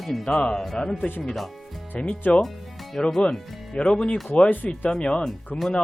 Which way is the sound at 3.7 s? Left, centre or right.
Left.